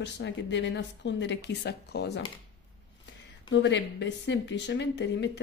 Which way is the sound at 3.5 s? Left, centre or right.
Left.